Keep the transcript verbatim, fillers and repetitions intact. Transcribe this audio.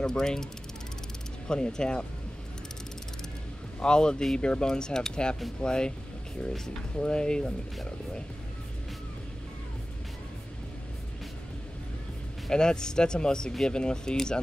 Gonna bring plenty of tap. All of the Barebones have tap and play. Like here is the play. Let me get that out of the way. And that's that's almost a given with these.